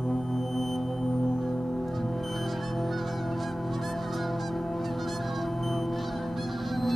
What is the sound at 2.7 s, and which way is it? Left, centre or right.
Honk, centre.